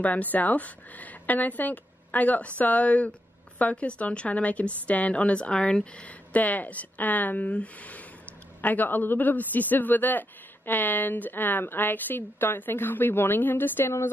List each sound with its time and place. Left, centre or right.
0.0 s a woman's voice: left
13.8 s a woman's voice: left